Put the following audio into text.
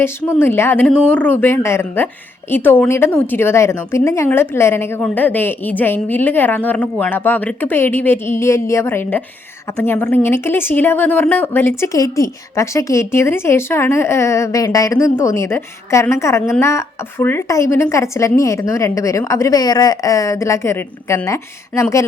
വിഷമമൊന്നുമില്ല. അതിന് 100 രൂപയുണ്ടായിരുന്നത്. ഈ തോണിയുടെ 120 ആയിരുന്നു. പിന്നെ ഞങ്ങൾ പിള്ളേരനെയൊക്കെ കൊണ്ട് ദേ ഈ ജൈൻ വീലിൽ കയറാമെന്ന് പറഞ്ഞ് പോവാണ്. അപ്പോൾ അവർക്ക് പേടി വലിയ വലിയ പറയുന്നുണ്ട്. അപ്പം ഞാൻ പറഞ്ഞു ഇങ്ങനെയൊക്കെയല്ലേ ശീലാവുക എന്ന് പറഞ്ഞ് വലിച്ച് കയറ്റി. പക്ഷേ കയറ്റിയതിന് ശേഷമാണ് വേണ്ടായിരുന്നു എന്ന് തോന്നിയത്. കാരണം കറങ്ങുന്ന ഫുൾ ടൈമിലും കരച്ചിൽ തന്നെയായിരുന്നു രണ്ടുപേരും. അവർ വേറെ ഇതിലാണ് കയറിയിരിക്കുന്നത്. നമുക്ക്.